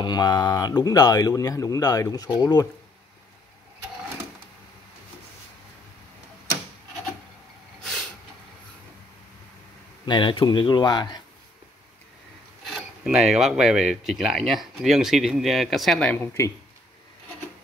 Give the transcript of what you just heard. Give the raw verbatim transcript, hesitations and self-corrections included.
Mà đúng đời luôn nhé, đúng đời đúng số luôn. Này nó trùng với cái loa. Cái này các bác về phải chỉnh lại nhé. Riêng xê đê cassette này em không chỉnh.